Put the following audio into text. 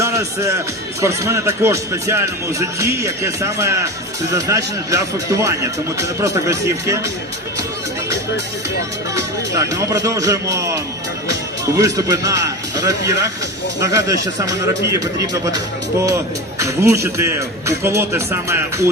Зараз спортсмени також в спеціальному взутті, яке саме призначене для фехтування. Тому це не просто кросівки. Так, ну ми продовжуємо виступи на рапірах. Нагадую, що саме на рапірі потрібно влучити, уколоти саме у